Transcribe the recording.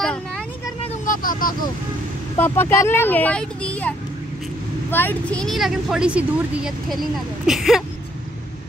मैं नहीं करने दूंगा पापा को। पापा कर लेंगे। वाइट दी है, वाइट थी नहीं लेकिन थोड़ी सी दूर दी है, तो खेली ना जाए।